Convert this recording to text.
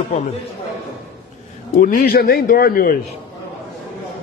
Palmeiras. O Ninja nem dorme hoje.